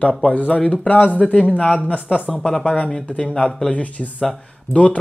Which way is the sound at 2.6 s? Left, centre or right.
Left.